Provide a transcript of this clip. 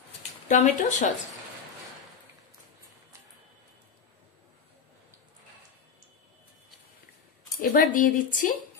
Tomato sauce. এবার দিয়ে দিচ্ছি।